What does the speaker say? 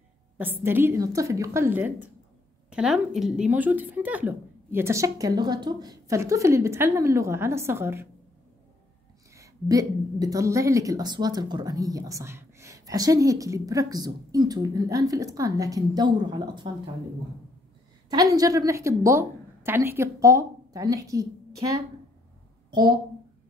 بس دليل إنه الطفل يقلد كلام اللي موجود عند أهله، يتشكل لغته. فالطفل اللي بيتعلم اللغة على صغر بيطلع لك الأصوات القرآنية أصح. فعشان هيك اللي بركزوا انتوا الآن في الإتقان، لكن دوروا على أطفال تعلموها. تعال نجرب نحكي الض، تعال نحكي قا، تعال نحكي ك، قو.